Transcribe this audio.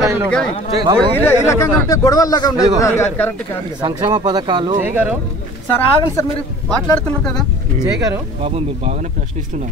ఈ రకంగా ఉంటే గొడవల్లాగా ఉంది, కరెక్ట్ కాదు. సంక్షేమ పథకాలు సార్ ఆగండి సార్, మీరు మాట్లాడుతున్నారు కదా. జయ గారు బాబు మీరు బాగానే ప్రశ్నిస్తున్నారు.